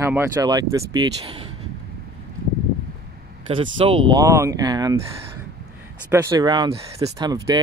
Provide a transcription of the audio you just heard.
How much I like this beach because it's so long, and especially around this time of day.